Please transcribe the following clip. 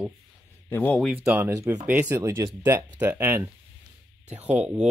Then what we've done is we've basically just dipped it in to hot water.